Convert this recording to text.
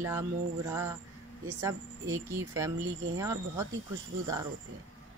मोगरा, ये सब एक ही फैमिली के हैं और बहुत ही खुशबूदार होते हैं।